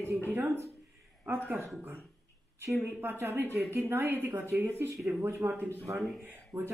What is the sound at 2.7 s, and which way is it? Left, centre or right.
Speech, right.